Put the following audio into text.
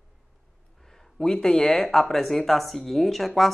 O item E apresenta a seguinte equação.